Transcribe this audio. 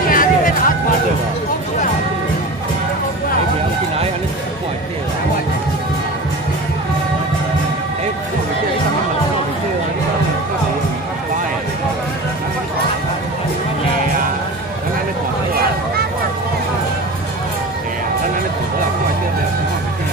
看到无？欸，不要紧来，按呢看会到啦。欸，看袂到，你当然嘛看袂到啊！你讲看袂到位较歹的。嘿啊，咱按呢看好啊。嘿啊，咱按呢看好啊，看会到，不要看袂到。